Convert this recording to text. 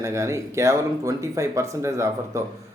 కానీ కేవలం 25% ఆఫర్తో.